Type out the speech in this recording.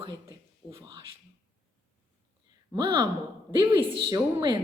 Слухайте уважно. Мамо, дивись, що у мене.